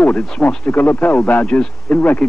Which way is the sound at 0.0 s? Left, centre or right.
Centre.